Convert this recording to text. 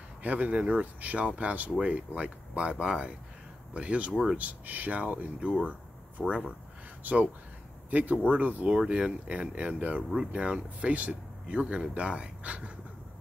Heaven and earth shall pass away like bye-bye, but his words shall endure forever. So take the word of the Lord in and root down, face it, you're going to die.